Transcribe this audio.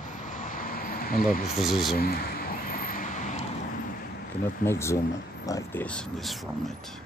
Não dá para fazer zoom. Cannot make zoom like this, in this format.